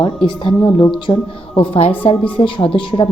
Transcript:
স্থানীয় লোকজন ও ফায়ার সার্ভিসের সদস্যরা।